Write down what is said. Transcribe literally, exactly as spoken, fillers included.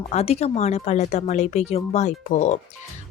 அதிகமான பலத்த மழை பெய்யும் வாய்ப்பு.